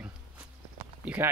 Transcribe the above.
You can